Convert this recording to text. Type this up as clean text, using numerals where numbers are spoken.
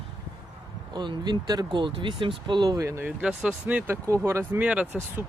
Он, Вінтерголд 8,5. Для сосни такого розміру це супер.